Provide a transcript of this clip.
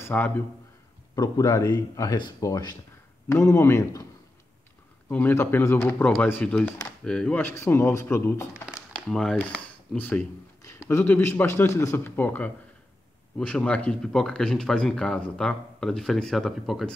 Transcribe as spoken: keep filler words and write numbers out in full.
Sábio, procurarei a resposta. Não no momento. No momento apenas eu vou provar esses dois. É, eu acho que são novos produtos, mas não sei. Mas eu tenho visto bastante dessa pipoca. Vou chamar aqui de pipoca que a gente faz em casa, tá? Para diferenciar da pipoca de